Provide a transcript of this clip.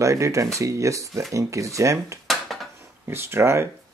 Slide it and see, yes, the ink is jammed, it's dry.